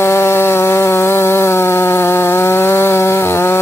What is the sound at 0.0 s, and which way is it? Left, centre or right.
Chainsaw, left.